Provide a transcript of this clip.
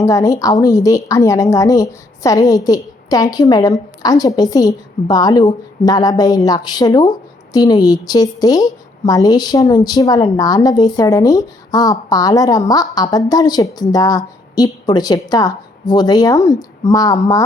అనగానే అవును ఇదే అని అనగానే సరే అయితే thank you madam అని చెప్పేసి బాలు 40 లక్షలు తిను ఇచ్చేస్తే మలేషియా నుంచి వాళ్ళ నాన్న వేశాడని ఆ పాలరమ్మ అబద్ధాలు చెప్తుందా? ఇప్పుడు చెప్తా. ఉదయం మా అమ్మ.